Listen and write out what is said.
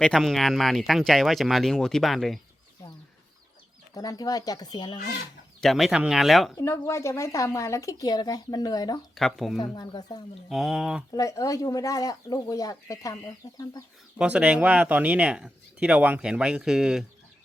ไปทำงานมานี่ตั้งใจว่าจะมาเลี้ยงวัวที่บ้านเลย จ้ะตอนนั้นคิดว่าจะเกษียณแล้วไง จะไม่ทำงานแล้ว นึกว่าจะไม่ทำงานแล้วขี้เกียจแล้วไงมันเหนื่อยเนาะ ครับผม ทำงานก่อสร้างมันเหนื่อย อ๋อ เลยเอออยู่ไม่ได้แล้ว ลูกก็อยากไปทำเออไปทำไป ก็แสดงว่าตอนนี้เนี่ยที่เราวางแผนไว้ก็คือ